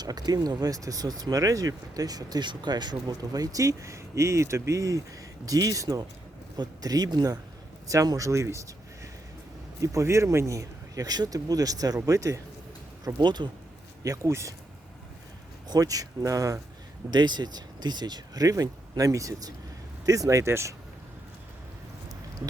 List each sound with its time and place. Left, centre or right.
0.0 s speech: right
7.9 s speech: right
9.8 s speech: right
13.1 s speech: right
14.0 s speech: right
14.3 s speech: right
15.6 s speech: right
17.1 s speech: right
18.4 s speech: right